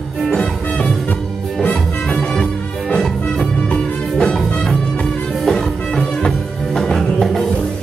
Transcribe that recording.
(no speech)